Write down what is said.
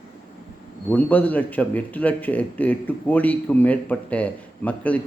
9 லட்சம், 8 லட்சம், 8 கோடிக்கும் மேற்பட்ட மக்களுக்கு.